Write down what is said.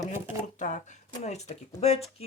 jogurtach, no jeszcze takie kubeczki.